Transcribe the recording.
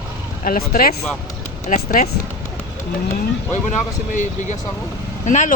Alas 3? Magsumba. Alas 3? Uy mo na kasi may bigas ako. Nanalo.